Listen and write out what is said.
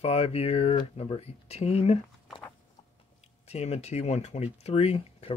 5-year, number 18. TMNT 123, cover.